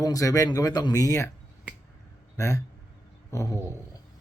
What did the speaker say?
เซเว่นก็ไม่ต้องมีอ่ะ นะ โอ้โห